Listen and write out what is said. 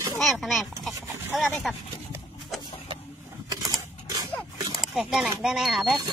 Mem, mem. Bes, beme, beme ha, bes.